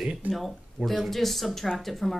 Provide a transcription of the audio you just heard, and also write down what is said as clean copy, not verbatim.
No, they'll Where does it? just subtract it from our.